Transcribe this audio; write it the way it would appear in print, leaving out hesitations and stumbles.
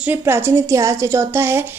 प्राचीन इतिहास, या चौथा है।